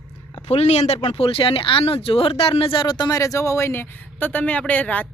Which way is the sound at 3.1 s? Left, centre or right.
Left.